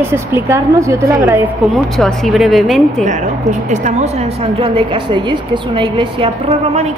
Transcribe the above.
Explicarnos, yo te lo agradezco mucho, así brevemente. Claro, pues estamos en San Joan de Caselles, que es una iglesia prerrománica.